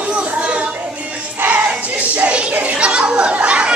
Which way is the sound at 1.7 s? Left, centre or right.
Right.